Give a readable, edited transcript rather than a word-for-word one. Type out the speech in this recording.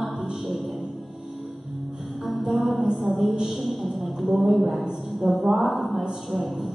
Be shaken. On God my salvation and my glory rest, the rock of my strength.